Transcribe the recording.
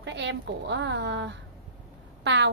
Cái em của Bao.